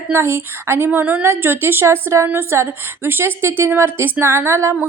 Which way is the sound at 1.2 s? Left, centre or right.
Right.